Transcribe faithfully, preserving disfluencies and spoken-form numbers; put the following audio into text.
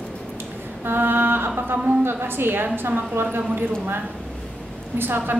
Uh, apa kamu nggak kasihan sama keluargamu di rumah? Misalkan